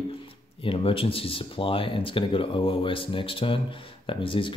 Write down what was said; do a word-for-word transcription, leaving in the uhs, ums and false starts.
In emergency supply, and it's gonna go to O O S next turn. That means these